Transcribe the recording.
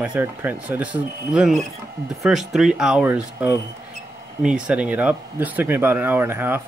My third print. So this is within the first 3 hours of me setting it up. This took me about an hour and a half.